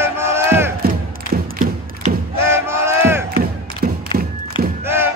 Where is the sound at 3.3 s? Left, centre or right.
Right.